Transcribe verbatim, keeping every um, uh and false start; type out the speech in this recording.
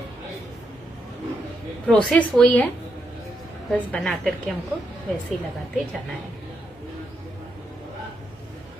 Process वही है, बस बना करके हमको वैसे ही लगाते जाना है।